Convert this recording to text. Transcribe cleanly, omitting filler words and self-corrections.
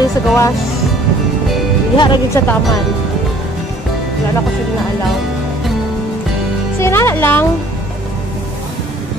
Sa gawas. Diha ra gyud sa taman. Wala na ko siya gina-allow. So, yun lang.